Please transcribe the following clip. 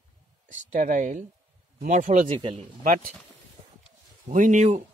Sterile morphologically, but when you